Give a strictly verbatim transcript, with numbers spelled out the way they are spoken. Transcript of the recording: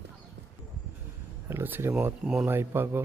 হলো শ্রীমৎ মনাই পাগল।